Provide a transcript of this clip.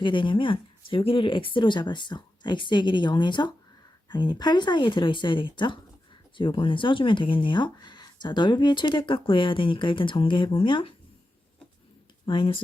어떻게 되냐면, 자, 요 길이를 x로 잡았어. 자, x의 길이 0에서 당연히 8 사이에 들어있어야 되겠죠? 그래서 요거는 써주면 되겠네요. 자, 넓이의 최대값 구해야 되니까 일단 전개해보면 마이너스.